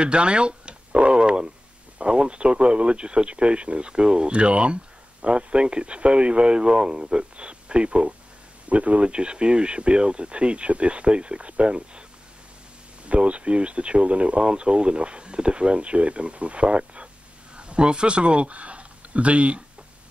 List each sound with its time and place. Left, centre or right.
0.0 s telephone: right
2.0 s speech: right
13.0 s speech: right